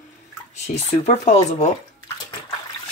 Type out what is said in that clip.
She's super posable.